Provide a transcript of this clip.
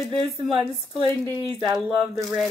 This month's Splendies. I love the red.